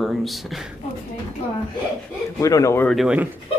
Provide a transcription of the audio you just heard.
Rooms. Okay. We don't know what we're doing.